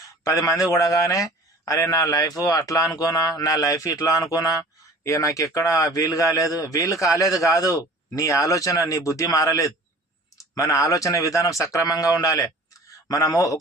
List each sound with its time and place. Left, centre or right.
0.0 s a man's voice: left